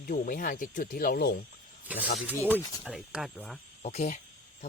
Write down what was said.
อยู่ไม่ห่างจากจุดที่เราหลงนะครับพี่ โอ้ยอะไรกัดวะ ๆโอเค ถ้า